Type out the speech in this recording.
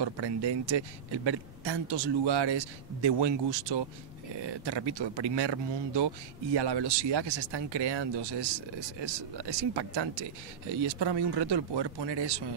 Sorprendente el ver tantos lugares de buen gusto, te repito, de primer mundo y a la velocidad que se están creando. Es impactante y es para mí un reto el poder poner eso.